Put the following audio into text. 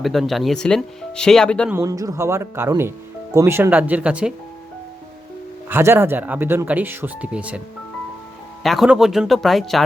আবেদন জানিয়েছিলেন, সেই আবেদন মঞ্জুর হওয়ার কারণে কমিশন রাজ্যের কাছে হাজার হাজার আবেদনকারী স্বস্তি পেয়েছেন। এখনও পর্যন্ত প্রায় 4